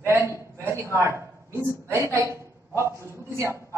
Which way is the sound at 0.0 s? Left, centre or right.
Right.